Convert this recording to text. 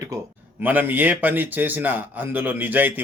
మనం ఏ పని చేసినా అందులో నిజాయితీ.